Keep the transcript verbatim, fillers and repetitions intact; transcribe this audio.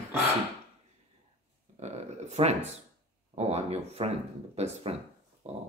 Uh, friends. Oh, I'm your friend, the best friend. Oh.